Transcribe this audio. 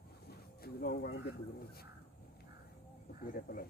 ลองวางเบ็ดดูนะ ตะปูได้ปลาไหล